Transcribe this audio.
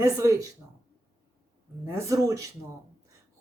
Незвично, незручно.